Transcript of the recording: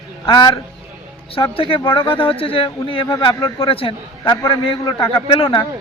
আর সব থেকে বড় কথা হচ্ছে যে উনি এভাবে আপলোড করেছেন, তারপরে মেয়েগুলো টাকা পেল না।